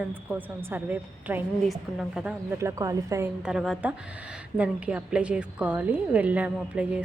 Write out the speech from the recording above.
కోసం survey training తీసుకున్నాం కదా, అందులో క్వాలిఫై అయిన తర్వాత దానికి అప్లై చేసుకోవాలి. వెళ్ళాము, అప్లై.